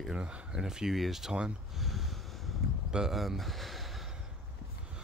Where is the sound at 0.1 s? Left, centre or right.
Centre.